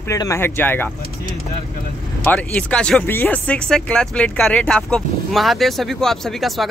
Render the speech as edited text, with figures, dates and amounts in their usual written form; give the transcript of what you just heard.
Plate महक जाएगा। और इसका जो BS6 है क्लच प्लेट का रेट आपको। महादेव सभी को, आप सभी का स्वागत।